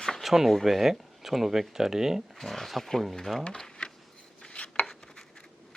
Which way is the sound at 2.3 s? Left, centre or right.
Centre.